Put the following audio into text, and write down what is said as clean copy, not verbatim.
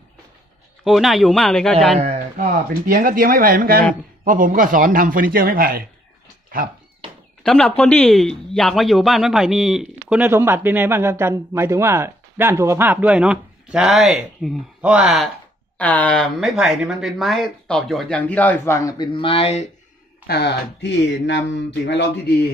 โอ้น่าอยู่มากเลยครับอาจารย์ ก็เป็นเตียงก็เตียงไม้ไผ่เหมือนกัน ครับ เพราะผมก็สอนทำเฟอร์นิเจอร์ไม้ไผ่ครับ สำหรับคนที่อยากมาอยู่บ้านไม้ไผ่นี่คุณสมบัติเป็นไงบ้างครับอาจารย์หมายถึงว่าด้านสุขภาพด้วยเนาะ ใช่ เพราะว่าไม้ไผ่เนี่ยมันเป็นไม้ตอบโจทย์อย่างที่เล่าให้ฟังเป็นไม้ที่นำสิ่งแวดล้อมที่ดี